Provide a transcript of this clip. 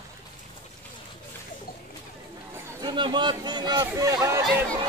Chun a hma tienga fehai le